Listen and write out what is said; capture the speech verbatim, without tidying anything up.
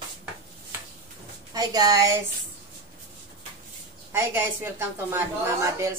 Hi guys. Hi guys, welcome to Mama Bell's.